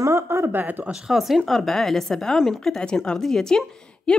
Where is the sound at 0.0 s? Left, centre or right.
Right.